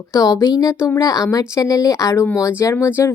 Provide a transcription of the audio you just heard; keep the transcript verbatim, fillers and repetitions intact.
তবেই না তোমরা আমার চ্যানেলে আরও মজার মজার।